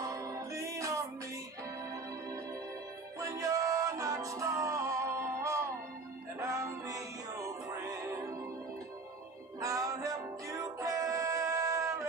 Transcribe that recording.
Lean on me when you're not strong, and I'll be your friend. I'll help you carry.